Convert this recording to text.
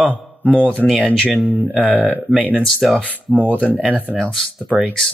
More than the engine maintenance stuff, more than anything else, the brakes.